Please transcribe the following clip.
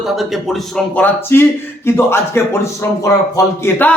তাদেরকে পরিশ্রম করাচ্ছি, কিন্তু আজকে পরিশ্রম করার ফল কি এটা?